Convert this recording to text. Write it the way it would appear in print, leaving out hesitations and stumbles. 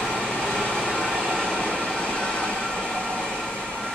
(no speech)